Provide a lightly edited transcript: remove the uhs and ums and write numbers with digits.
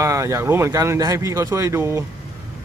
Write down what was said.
อยากรู้เหมือนกันจะให้พี่เขาช่วยดู